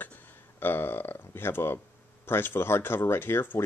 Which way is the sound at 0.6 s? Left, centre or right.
Left.